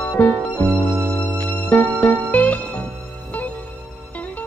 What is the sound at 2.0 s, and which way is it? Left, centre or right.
Music, left.